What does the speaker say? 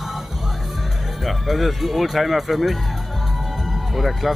Ja, das ist ein Oldtimer für mich. Oder Klassiker.